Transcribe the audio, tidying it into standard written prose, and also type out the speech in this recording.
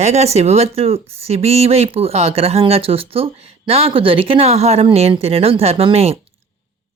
శిబి వైపు ఆగ్రహంగా చూస్తూ, నాకు దొరికిన ఆహారం నేను తినడం ధర్మమే.